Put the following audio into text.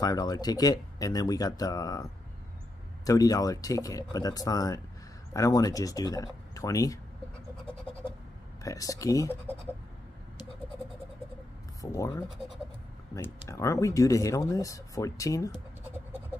$5 ticket, and then we got the $30 ticket, but that's not, I don't want to just do that. 20. Pesky. 4. 9. Aren't we due to hit on this? 14.